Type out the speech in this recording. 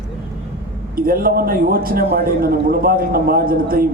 ಇದೆಲ್ಲವನ್ನ ಯೋಚನೆ ಮಾಡಿ ನನ್ನ ಮುಳಬಾಗಿಲಿನ ಮಹಾಜನತೆ.